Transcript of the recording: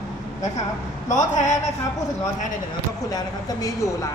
นะครับล้อแท้นะครับพูดถึงล้อแท้เนี่ยเราก็พูดแล้วนะครับ จะมีอยู่หลาย